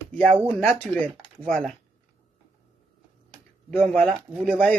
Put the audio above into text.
Yaourt naturel. Voilà. Donc voilà, vous le voyez.